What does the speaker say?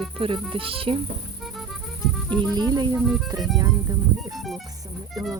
Перед дощем і ліліями, і трояндами, і флоксами, і.